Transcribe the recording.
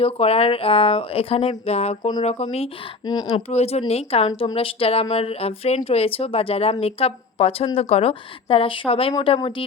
করার এখানে কোনো রকমই প্রয়োজন নেই, কারণ তোমরা যারা আমার ফ্রেন্ড রয়েছো বা যারা মেকআপ পছন্দ করো তারা সবাই মোটামুটি।